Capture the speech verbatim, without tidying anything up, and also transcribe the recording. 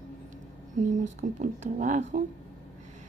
Unimos con punto bajo.